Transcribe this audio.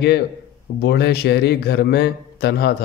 कि बूढ़े शहरी घर में तन्हा था।